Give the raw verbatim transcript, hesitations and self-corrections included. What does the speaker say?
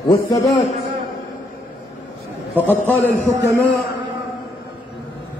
والثبات. فقد قال الحكماء.